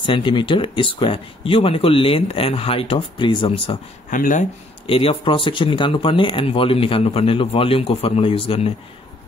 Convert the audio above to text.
Centimeter square. यो भनेको length and height of prism छ। हामीलाई area of cross section निकाल्नु पर्ने एन्ड भल्युम निकाल्नु पर्ने। ल, भल्युमको फर्मुला युज गर्ने।